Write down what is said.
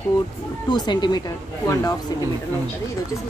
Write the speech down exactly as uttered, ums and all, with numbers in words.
Two centimeter two and half centimeter లో ఉంటుంది. ఇది వచ్చేసి.